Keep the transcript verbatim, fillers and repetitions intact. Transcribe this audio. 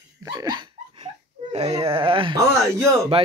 अब यो।